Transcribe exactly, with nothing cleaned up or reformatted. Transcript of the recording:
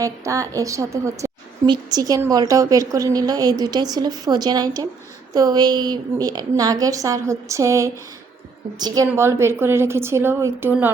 একটা, এর সাথে হচ্ছে মিট চিকেন বলটাও বের করে নিল। এই দুইটাই ছিল ফ্রোজেন আইটেম। তো এই নাগেটস আর হচ্ছে চিকেন বল বের করে রেখেছিল একটু।